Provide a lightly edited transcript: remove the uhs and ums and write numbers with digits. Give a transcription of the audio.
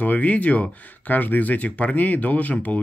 Видео каждый из этих парней должен получить.